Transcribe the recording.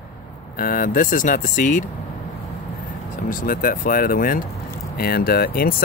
This is not the seed, so I'm just gonna let that fly to the wind. And inside.